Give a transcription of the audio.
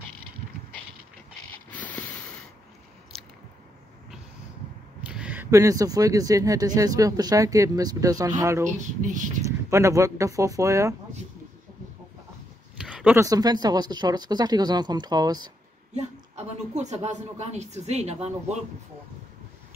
Wenn ich es so vorher gesehen hättest, hättest du mir auch Bescheid geben müssen mit der Sonnenhalo. Hab ich nicht. Waren da Wolken davor vorher? Weiß ich nicht, ich hab nicht drauf geachtet. Doch, du hast zum Fenster rausgeschaut, hast gesagt, die Sonne kommt raus. Ja, aber nur kurz, da war sie noch gar nicht zu sehen, da waren noch Wolken vor.